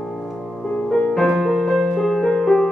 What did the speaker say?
(no speech)